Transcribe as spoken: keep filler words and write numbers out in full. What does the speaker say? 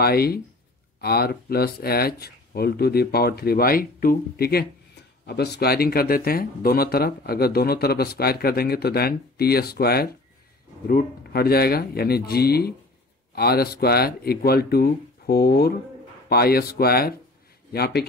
Pi r plus h whole to the power three by two, ठीक है। अब squaring कर देते हैं दोनों तरफ। अगर दोनों तरफ स्क्वायर कर देंगे तो then T square root हट जाएगा, यानी g r square equal to four pi square, यहाँ पे।